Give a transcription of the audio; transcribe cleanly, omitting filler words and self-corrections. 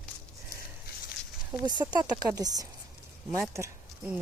Висота така десь метр. Він.